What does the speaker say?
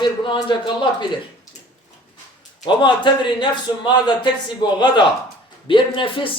Bunu ancak Allah bilir. Ve ma tedri nefsun mâzâ teksibu gada. Bir nefis.